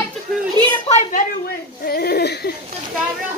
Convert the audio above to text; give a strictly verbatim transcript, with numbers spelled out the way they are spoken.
PewDiePie better win. Subscribe.